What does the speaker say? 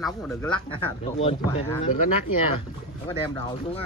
Nóng mà đừng có lắc nha. Quên, đừng có nắc nha. Không có đem đồ xuống á.